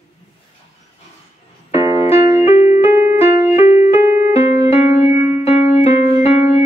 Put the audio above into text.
(no speech)